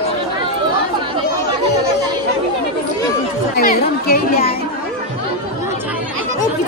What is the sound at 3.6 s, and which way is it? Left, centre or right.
Children playing, left.